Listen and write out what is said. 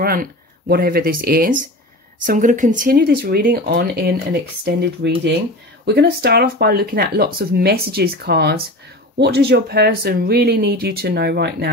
Whatever this is. So I'm going to continue this reading on in an extended reading. We're going to start off by looking at lots of messages cards. What does your person really need you to know right now?